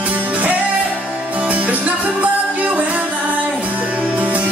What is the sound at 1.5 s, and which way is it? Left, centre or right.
Music, right.